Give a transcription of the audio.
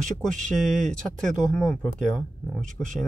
오시코시 차트도 한번 볼게요. 오시코시는